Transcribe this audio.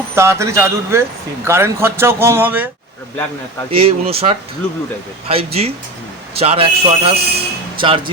তাড়াতাড়ি চার্জ উঠবে, কারেন্ট খরচাও কম হবে। ব্ল্যাক না, A59 blue blue টাইপের। 5G, 4/128, 4 GB।